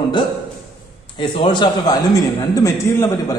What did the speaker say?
ഉണ്ട്. A solid shaft of aluminium. രണ്ട് മെറ്റീരിയലിനെ പറ്റി പറയാം.